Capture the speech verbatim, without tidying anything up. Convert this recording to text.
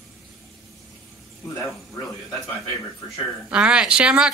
Ooh, that one's really good. That's my favorite for sure. All right, Shamrock.